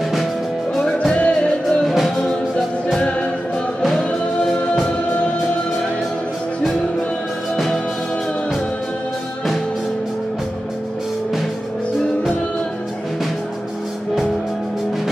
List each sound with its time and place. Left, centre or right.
1.1 s music: centre